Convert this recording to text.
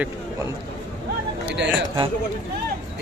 একটু বলেন। হ্যাঁ।